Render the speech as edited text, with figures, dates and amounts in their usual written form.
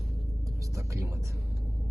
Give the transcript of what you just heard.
Ось так клімат.